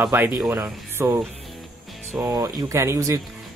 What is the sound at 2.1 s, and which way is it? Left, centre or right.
Speech, right.